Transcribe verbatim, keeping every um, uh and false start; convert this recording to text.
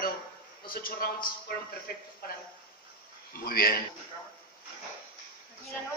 Los ocho rounds fueron perfectos para mí. Muy bien.